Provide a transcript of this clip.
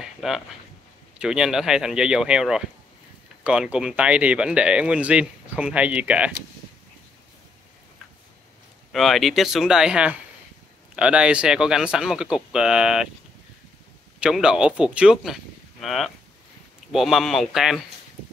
Đó, chủ nhân đã thay thành dây dầu heo rồi. Còn cùng tay thì vẫn để nguyên zin, không thay gì cả. Rồi đi tiếp xuống đây ha. Ở đây xe có gắn sẵn một cái cục chống đổ phuộc trước này. Đó. Bộ mâm màu cam.